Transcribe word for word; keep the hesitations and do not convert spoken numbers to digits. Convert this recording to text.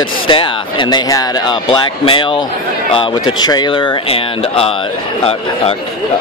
Staff, and they had a black male uh, with a trailer and uh, a, a,